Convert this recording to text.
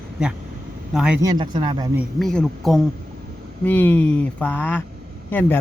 เนี่ย เราเฮ็ดเฮือนลักษณะแบบนี้ มีกระลูกกรง มีฝา เฮือนแบบ